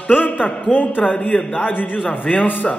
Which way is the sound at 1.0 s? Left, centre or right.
Left.